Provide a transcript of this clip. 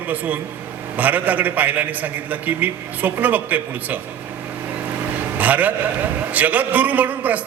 बसून भारताकडे पाहिलं आणि सांगितलं की मी स्वप्न बघतोय पुढचं, भारत जगद्गुरू म्हणून.